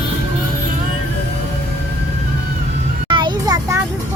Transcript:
Guys, आता आम्ही.